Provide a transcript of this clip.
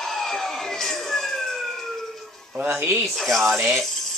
Well, he's got it.